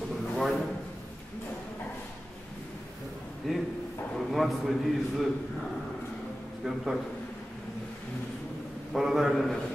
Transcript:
Патрулювання і координувати свої дії з, скажімо так, паралельними.